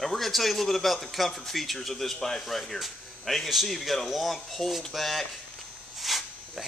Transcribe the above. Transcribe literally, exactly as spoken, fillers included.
Now we're gonna tell you a little bit about the comfort features of this bike right here. Now you can see you've got a long pull back. The